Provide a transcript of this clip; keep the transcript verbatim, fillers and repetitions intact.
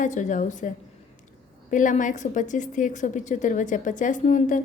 સાચો જ આવશે. પહેલાંમાં એકસો પચીસથી એકસો પિચોતેર વચ્ચે પચાસનું અંતર.